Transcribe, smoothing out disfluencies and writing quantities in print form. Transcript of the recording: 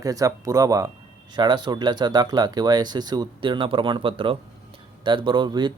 पुरावा, शाळा सोडल्याचा दाखला किंवा SSC उत्तीर्ण प्रमाणपत्र, त्याचबरोबर विहित.